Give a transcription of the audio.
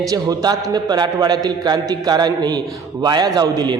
त्यांचे हुतात्म्य मराठवाड्यातील क्रांतिकारांनी वाया जाऊ दिले.